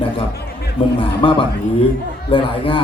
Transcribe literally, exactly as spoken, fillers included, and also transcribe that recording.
นะครับมุ่งหน้ามาบันหือหลายๆงาน